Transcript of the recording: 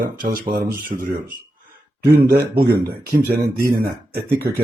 Çalışmalarımızı sürdürüyoruz. Dün de bugün de kimsenin dinine, etnik kökenine